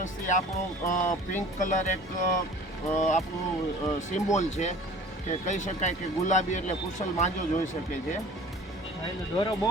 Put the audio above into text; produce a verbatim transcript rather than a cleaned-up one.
વર્ષથી આપણું pink colour એક અ, આપણું સિમ્બોલ છે કે કહી શકાય કે ગુલાબી એટલે કુશલ માંજો જ હોઈ શકે છે. દોરો.